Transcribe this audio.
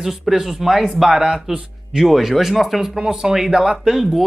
Os preços mais baratos de hoje. Hoje nós temos promoção aí da Latamgo